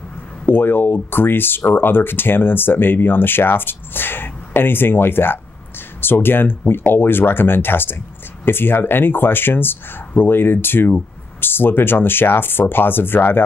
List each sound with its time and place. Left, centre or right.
0.5 s speech: left